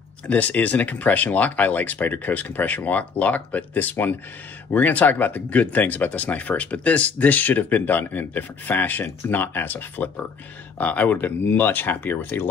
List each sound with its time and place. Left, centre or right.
0.3 s speech: centre